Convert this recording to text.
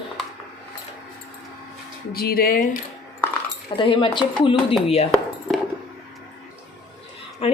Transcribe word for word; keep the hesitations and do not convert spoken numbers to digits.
जिरे. आता हे मातशे फुलू दिवया.